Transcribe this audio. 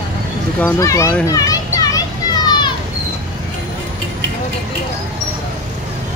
दुकानों को आए हैं।